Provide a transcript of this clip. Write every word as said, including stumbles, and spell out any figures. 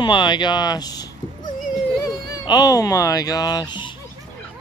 My gosh. Oh my gosh.